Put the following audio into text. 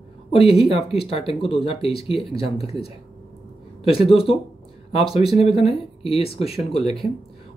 और यही आपकी स्टार्टिंग को 2023 की एग्जाम तक ले जाएगा। तो इसलिए दोस्तों आप सभी से निवेदन है कि इस क्वेश्चन को लिखें।